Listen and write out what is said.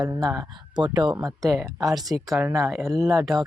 ನ ಫೋಟೋ ಮತ್ತು RC ಕಾರ್ನ ಎಲ್ಲ.